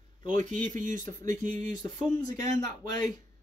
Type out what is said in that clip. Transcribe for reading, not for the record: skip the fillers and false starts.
Or you can even use the thumbs again that way.